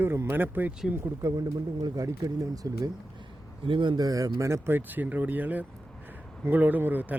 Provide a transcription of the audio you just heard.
ஒரு மனப்பயிற்சியும் கொடுக்க வேண்டும் என்று உங்களுக்கு அடிக்கடி நான் சொல்லுவேன். எனவே அந்த மனப்பயிற்சி என்றபடியால் உங்களோடும் ஒரு.